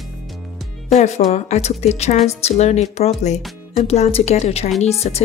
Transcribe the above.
Therefore, I took the chance to learn it properly and plan to get a Chinese certificate.